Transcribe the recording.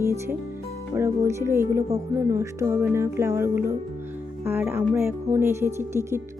নিয়েছে। ওরা বলছিল এগুলো কখনো নষ্ট হবে না ফ্লাওয়ারগুলো। আর আমরা এখন এসেছি টিকিট।